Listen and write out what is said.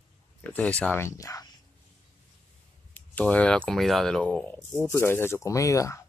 Ustedes saben ya. Toda la comida de los guppies, que habéis hecho comida.